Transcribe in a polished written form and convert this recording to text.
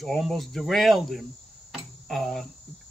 Almost derailed him.